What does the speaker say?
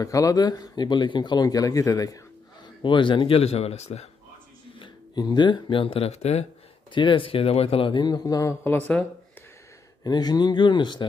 Qoladi, bu lekin kolonkalar ketadi ekan. Bu vajlarni kelishaverasizlar. Endi bu yon tarafda teraska deb aytiladi endi, xudo xohlasa. Yana shuning ko'rinishlari.